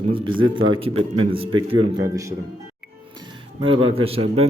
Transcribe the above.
Bizi takip etmeniz. Bekliyorum kardeşlerim. Merhaba arkadaşlar, ben